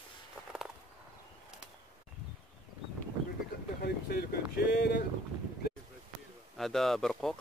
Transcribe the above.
هذا برقوق.